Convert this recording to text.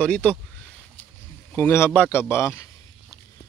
Torito con esas vacas, va.